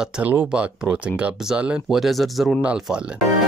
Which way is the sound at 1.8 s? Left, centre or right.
Centre.